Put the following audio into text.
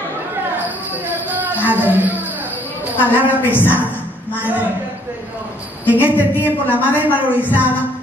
Madre, palabra pesada, madre. En este tiempo la madre es valorizada.